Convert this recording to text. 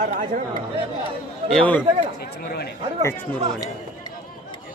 ఏ ఊరు? హెచ్మురువని.